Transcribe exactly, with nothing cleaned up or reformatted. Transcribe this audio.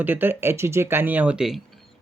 होते? तर H J Kania होते.